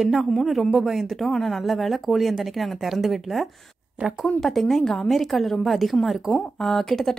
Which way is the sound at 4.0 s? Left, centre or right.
Right.